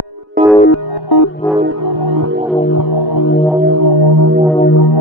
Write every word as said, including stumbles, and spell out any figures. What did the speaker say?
(no speech)